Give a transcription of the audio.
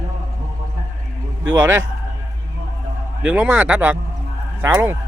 ดึงออกนะ ดึงลงมาตัดออก สาวลง